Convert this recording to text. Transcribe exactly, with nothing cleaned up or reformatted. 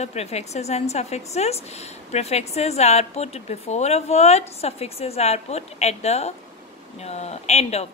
Prefixes and suffixes. Prefixes are put before a word, suffixes are put at the uh, end of.